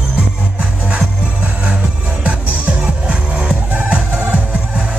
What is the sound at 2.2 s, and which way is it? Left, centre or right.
Music, right.